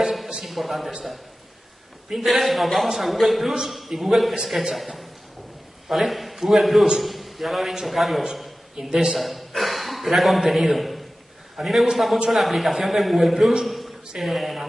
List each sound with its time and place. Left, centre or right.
0.0 s a sound: centre
0.4 s a man's voice: centre
2.1 s a man's voice: centre
8.7 s a man's voice: right
9.1 s a man's voice: centre
13.7 s a sound: centre
14.2 s a man's voice: centre